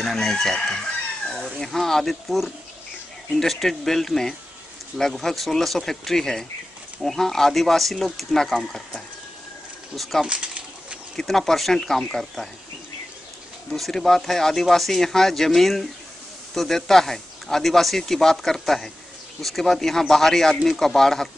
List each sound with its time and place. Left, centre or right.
0.0 s chicken: centre
1.2 s speech: centre
2.2 s speech: centre
10.2 s pigeon: right
11.1 s speech: centre
13.7 s speech: centre